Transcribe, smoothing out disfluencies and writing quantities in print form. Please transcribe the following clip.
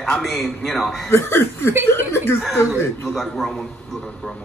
I mean, you know. Nigga stupid. Look like a grown woman. Look like a grown woman.